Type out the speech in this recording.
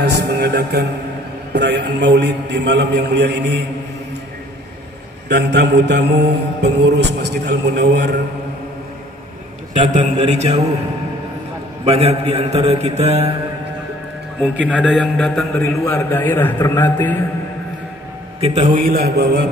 Mengadakan perayaan Maulid di malam yang mulia ini, dan tamu-tamu pengurus Masjid Al-Munawwar datang dari jauh. Banyak di antara kita mungkin ada yang datang dari luar daerah Ternate. Ketahuilah bahwa